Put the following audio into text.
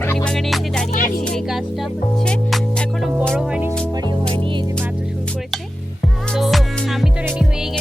সুপারি বাগানে এসে দাঁড়িয়ে আছি। এই গাছটা হচ্ছে এখনো বড় হয়নি, সুপারিও হয়নি, এই যে মাত্র শুরু করেছে। তো আমি তো রেডি হয়েই।